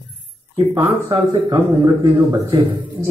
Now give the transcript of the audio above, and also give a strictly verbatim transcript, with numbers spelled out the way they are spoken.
कि पाँच साल से कम उम्र के जो बच्चे हैं।